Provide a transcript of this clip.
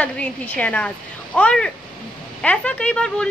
लग रही थी शहनाज। और ऐसा कई बार बोलने।